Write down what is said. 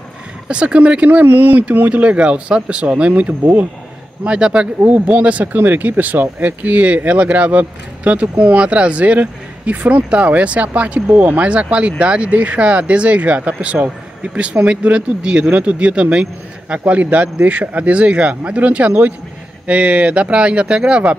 Essa câmera aqui não é muito, muito legal, sabe, pessoal? Não é muito boa, mas dá pra... O bom dessa câmera aqui, pessoal, é que ela grava tanto com a traseira e frontal. Essa é a parte boa, mas a qualidade deixa a desejar, tá, pessoal? E principalmente durante o dia. Durante o dia também a qualidade deixa a desejar. Mas durante a noite dá pra ainda até gravar.